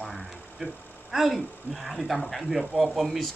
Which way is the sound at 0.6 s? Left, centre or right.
Centre.